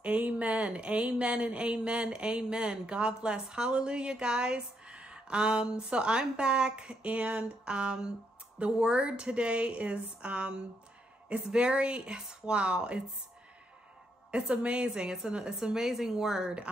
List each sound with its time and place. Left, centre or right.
0.0 s speech: right
14.3 s a woman's voice: right; by 16.5 s centre